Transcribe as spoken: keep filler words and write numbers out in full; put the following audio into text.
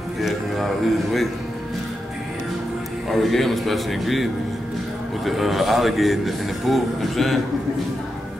Yeah, me how to lose weight. I already gave him a special ingredient with the uh, alligator in the, in the pool, you know what I'm saying?